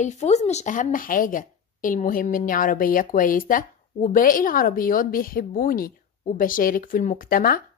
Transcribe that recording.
الفوز مش أهم حاجة، المهم إني عربية كويسة وباقي العربيات بيحبوني وبشارك في المجتمع.